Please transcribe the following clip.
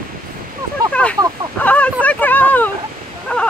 Oh, it's so cold!